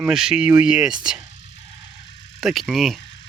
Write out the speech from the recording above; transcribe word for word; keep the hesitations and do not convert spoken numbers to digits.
Мишію єсть. Так ні.